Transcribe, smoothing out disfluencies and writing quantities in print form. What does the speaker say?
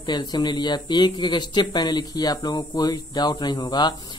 LCM ले लिया है, एक एक स्टेप मैंने लिखी है, आप लोगों को कोई डाउट नहीं होगा।